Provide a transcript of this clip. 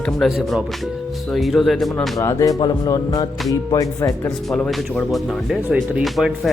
Welcome to SA property. So ఈరోజు అయితే మనం రాధేయపాలెంలో ఉన్న 3.5 ఎకర్స్ పొలం అయితే చూడబోతున్నాం అండి. సో ఈ 3.5